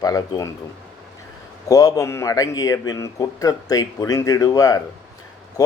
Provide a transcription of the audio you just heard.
பல தோன்றும். கோபம் அடங்கிய பின் குற்றத்தை புரிந்திடுவார்.